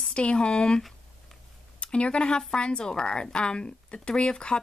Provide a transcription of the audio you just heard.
Stay home, and you're going to have friends over. The Three of Cups.